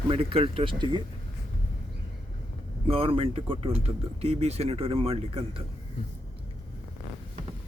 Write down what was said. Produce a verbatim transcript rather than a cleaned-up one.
Medical ಟ್ರಸ್ಟಿಗೆ government ಕೊಟ್ಟಿರುವಂಥದ್ದು T B ಸೆನೆಟೋರಿಯಂ ಮಾಡಲಿಕ್ಕಂತ.